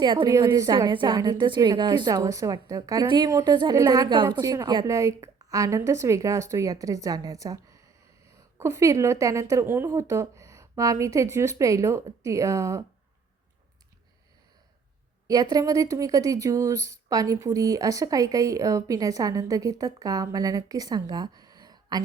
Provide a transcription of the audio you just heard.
यात्रेमध्ये जाण्याचा आनंदच वेगळा असतो. जावंसं वाटतं, कारण कितीही मोठं झालं तरी गावची एक आपला एक आनंदच वेगळा असतो यात्रेत जाण्याचा. खूप फिरलो, त्यानंतर ऊन होतं, मग आम्ही इथे ज्यूस प्यायलो. ती यात्रेमध्ये तुम्ही कधी ज्यूस, पाणीपुरी असं काही काही पिण्याचा आनंद घेतात का? मला नक्की सांगा. आणि.